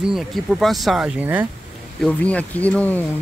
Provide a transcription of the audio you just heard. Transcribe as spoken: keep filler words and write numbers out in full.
Vim aqui por passagem, né? Eu vim aqui num,